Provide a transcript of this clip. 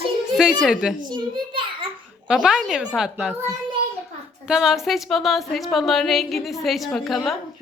Seç hadi. Şimdi de Babaanne mi patlatsın? Babaanneyle patlasın. Tamam, seç balon, seç balon rengini seç bakalım.